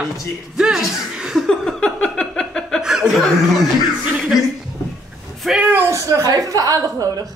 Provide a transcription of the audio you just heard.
Dus. Veel te Hij heeft even aandacht nodig.